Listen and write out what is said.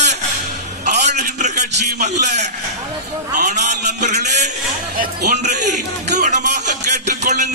ஆளுகின்ற கட்சியும் அல்ல. ஆனால் நண்பர்களே, ஒன்றை கவனமாக கேட்டுக்கொள்ளுங்கள்.